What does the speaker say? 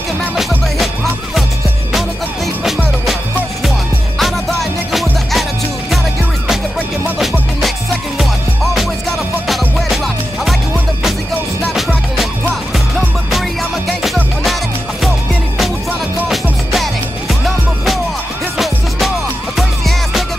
Commandments of the hip-hop thugster, known as a thief and murderer. First one, honor thy nigga with the attitude. Gotta get respect and break your motherfucking neck. Second one, always gotta fuck out of wedlock. I like it when the pussy goes snap, crackle, and pop. Number three, I'm a gangster fanatic. I smoke any fool trying to cause some static. Number four, here's what's in store. A crazy ass nigga.